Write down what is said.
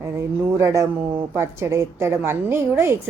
నూరడము, పచ్చడి ఎత్తడం అన్నీ కూడా.